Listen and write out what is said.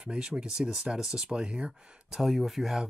Information. We can see the status display here, tell you if you have